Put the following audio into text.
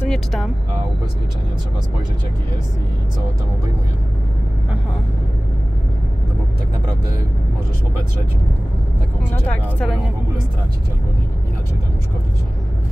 Tym nie czytałam. A ubezpieczenie trzeba spojrzeć, jakie jest i co tam obejmuje. Aha. No bo tak naprawdę możesz obetrzeć taką przyczepę, No tak, wcale nie. albo ją w ogóle stracić, albo nie wiem, inaczej tam uszkodzić. Nie?